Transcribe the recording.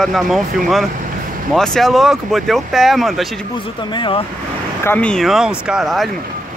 Na mão filmando. Mó, cê é louco, botei o pé, mano. Tá cheio de buzu também, ó. Caminhão, os caralho, mano.